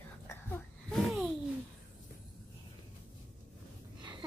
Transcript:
Coco, hi.